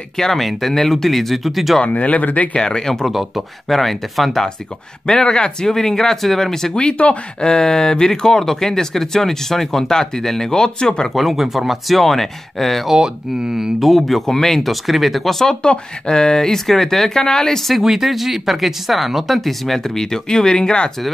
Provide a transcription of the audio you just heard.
Chiaramente nell'utilizzo di tutti i giorni, nell'everyday carry, è un prodotto veramente fantastico. Bene ragazzi, io vi ringrazio di avermi seguito, vi ricordo che in descrizione ci sono i contatti del negozio. Per qualunque informazione o dubbio, commento, scrivete qua sotto, iscrivetevi al canale, seguiteci perché ci saranno tantissimi altri video. Io vi ringrazio di